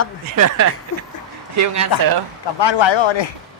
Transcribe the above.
ทีมงานเสริม กลับบ้านไหวป่ะวันนี้